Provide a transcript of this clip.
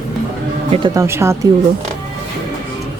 এটার দাম 7 ইউরো।